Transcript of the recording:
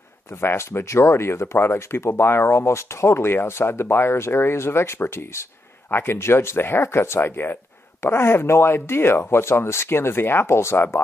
The vast majority of the products people buy are almost totally outside the buyer's areas of expertise. I can judge the haircuts I get, but I have no idea what's on the skin of the apples I buy.